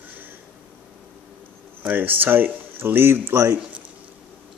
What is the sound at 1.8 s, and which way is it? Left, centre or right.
Speech, right.